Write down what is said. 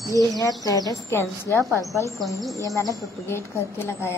ये है Tradescantia purple queen, ये मैंने प्रोपगेट करके लगाया।